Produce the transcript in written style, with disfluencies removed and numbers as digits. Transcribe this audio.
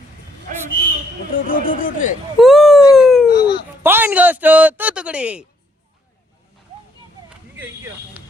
Point goes to Thoothukudi.